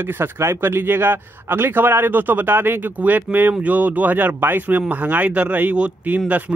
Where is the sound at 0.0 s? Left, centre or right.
Right.